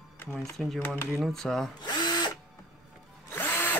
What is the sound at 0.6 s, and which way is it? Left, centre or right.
Speech, centre.